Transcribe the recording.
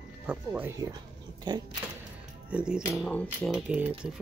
Purple right here. Okay. And these are on sale again, 2 for